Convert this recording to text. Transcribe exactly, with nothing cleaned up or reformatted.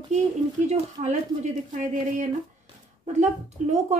कि इनकी जो हालत मुझे दिखाई दे रही है ना, मतलब लो।